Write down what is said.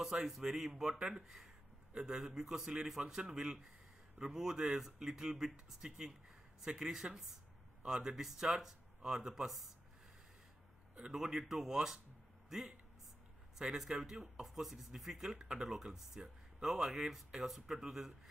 Is very important. The mucociliary function will remove the little bit sticking secretions or the discharge or the pus. No need to wash the sinus cavity. Of course, it is difficult under local anesthesia. Now again, I have shifted to the